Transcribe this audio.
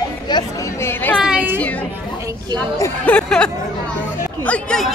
Just me. Nice to meet you. Thank you.